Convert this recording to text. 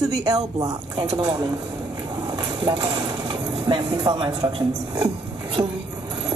To the L block. Hands on the wall, ma'am. Back up. Ma'am, please follow my instructions. Sorry.